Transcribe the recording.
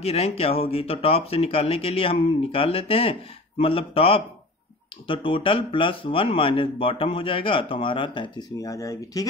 की रैंक क्या होगी। तो टॉप से निकालने के लिए हम निकाल लेते हैं, मतलब टॉप तो total plus 1 minus bottom हो जाएगा, तो हमारा 33वीं आ जाएगी, ठीक है।